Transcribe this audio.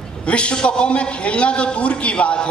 विश्व कपों में खेलना तो दूर की बात है।